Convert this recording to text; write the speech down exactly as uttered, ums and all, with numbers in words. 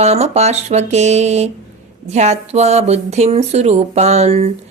वामपार्श्वके ध्यात्वा बुद्धिं सुरूपान्।